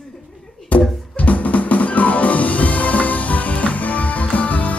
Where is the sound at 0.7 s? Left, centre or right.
Left.